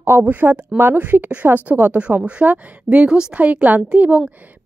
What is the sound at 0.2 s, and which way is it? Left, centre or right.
Speech, right.